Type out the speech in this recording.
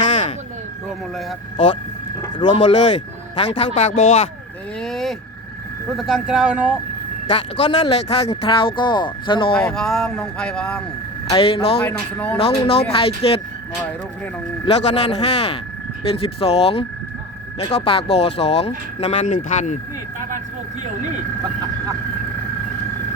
ห้า รวมหมดเลยครับ อ๋อรวมหมดเลย ทั้งปากบัว เอ้รุตการกราวเนาะ ก็นั่นแหละข้างเท้าก็สนอ ไผ่พังน้องไผ่พัง ไอ้น้อง ไผ่น้องสโน น้องไผ่7 หน่อยรูปนี่น้อง แล้วก็นั่น5เป็น12แล้วก็ปากบ่อ2น้ำมัน1,000 นี่ตาบ้านสโมกเที่ยวนี่